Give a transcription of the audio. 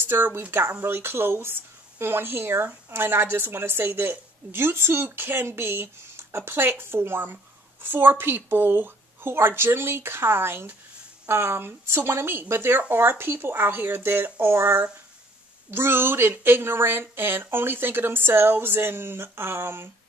We've gotten really close on here, and I just want to say that YouTube can be a platform for people who are genuinely kind to want to meet. But there are people out here that are rude and ignorant and only think of themselves and